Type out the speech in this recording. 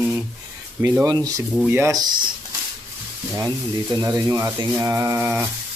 Melon, sibuyas. Yan, dito na rin yung ating